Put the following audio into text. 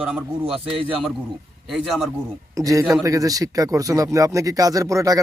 আমার গুরু আছে, এই যে আমার গুরু, এই যে আমার গুরু। যে এখান থেকে যে শিক্ষা করছেন আপনি, আপনি কি কাজের পরে টাকা?